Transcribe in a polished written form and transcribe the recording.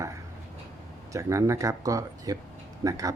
จากนั้นนะครับก็เย็บนะครับ